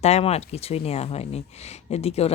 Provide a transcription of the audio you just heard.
তাই আমার কিছুই নেওয়া হয়নি। এদিকে ওরা।